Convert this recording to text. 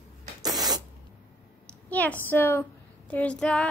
Yeah, so there's that.